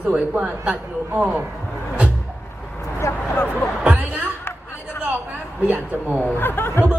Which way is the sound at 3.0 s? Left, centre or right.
Left.